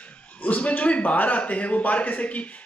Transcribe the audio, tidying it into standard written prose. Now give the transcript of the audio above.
उसमें जो भी बार आते हैं वो बार कैसे कि।